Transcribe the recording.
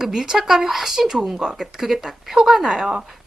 그 밀착감이 훨씬 좋은 거. 그게 딱 표가 나요.